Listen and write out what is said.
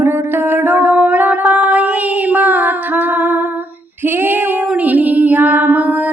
मूर्त डोळा पायी माथा ठेवूनी.